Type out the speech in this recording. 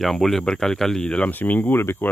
Yang boleh berkali-kali dalam seminggu lebih kurang.